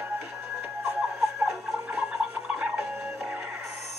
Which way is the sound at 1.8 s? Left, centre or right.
Right.